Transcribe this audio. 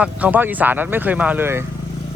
ของภาคอีสานนั้นไม่เคยมาเลย